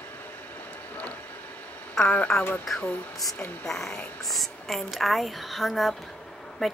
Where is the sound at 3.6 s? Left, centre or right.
Centre.